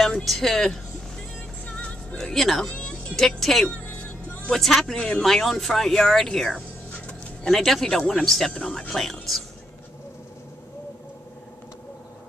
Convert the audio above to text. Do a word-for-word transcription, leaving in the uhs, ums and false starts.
Them to, you know, dictate what's happening in my own front yard here. And I definitely don't want them stepping on my plants.